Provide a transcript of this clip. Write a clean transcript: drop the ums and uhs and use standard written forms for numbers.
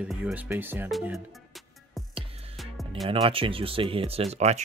The USB sound again. And now in iTunes, you'll see here it says